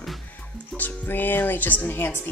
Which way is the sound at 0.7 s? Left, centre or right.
Centre.